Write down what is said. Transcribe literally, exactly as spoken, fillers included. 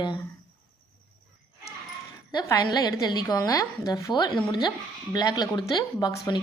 இதை ஃபைனலாக எடுத்து எழுதிக்கோங்க. தேர்ஃபோர் இது முடிஞ்ச பிளாக்ல கொடுத்து பாக்ஸ் பண்ணி.